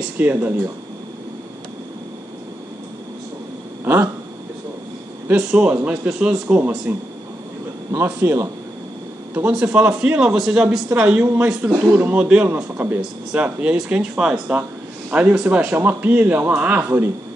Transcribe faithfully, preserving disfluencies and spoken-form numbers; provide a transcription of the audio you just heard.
Esquerda ali, ó. Hã? Pessoas. Pessoas, mas pessoas como assim? Numa fila. Então quando você fala fila, você já abstraiu uma estrutura, um modelo na sua cabeça, certo? E é isso que a gente faz, tá? Ali você vai achar uma pilha, uma árvore.